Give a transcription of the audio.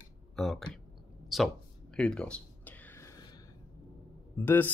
Okay, so here it goes. This